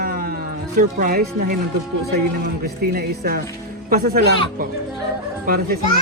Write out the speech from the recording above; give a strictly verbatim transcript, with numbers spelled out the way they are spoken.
Surprise na hinandog po sa iyo ng Ma'am Christina is uh, pasasalamat po para sa isang.